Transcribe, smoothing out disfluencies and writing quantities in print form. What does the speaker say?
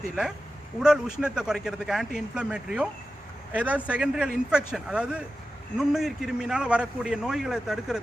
உடல் உஷ்ணத்தை குறைக்கிறதுக்கு ஆன்டி இன்ஃப்ளமேட்டரியும், ஏதாவது செகண்டரியல் இன்ஃபெக்ஷன், அதாவது நுண்ணுயிர் கிருமினால் வரக்கூடிய நோய்களை தடுக்கிறதுக்கு.